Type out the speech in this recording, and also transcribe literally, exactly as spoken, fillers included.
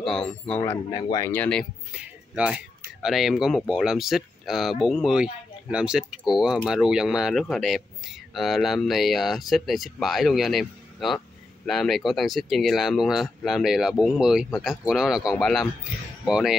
Còn ngon lành đàng hoàng nha anh em. Rồi, ở đây em có một bộ lam xích uh, bốn mươi, lam xích của Maruyama rất là đẹp. À, lam này uh, xích này xích bãi luôn nha anh em. Đó, lam này có tăng xích trên cây lam luôn ha. Lam này là bốn mươi mà cắt của nó là còn ba mươi lăm. Bộ này.